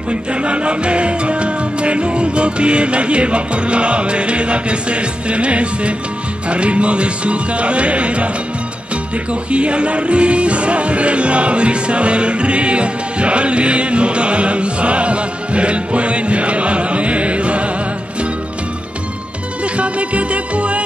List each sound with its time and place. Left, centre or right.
0.1 s music: right
9.3 s music: right
19.6 s music: right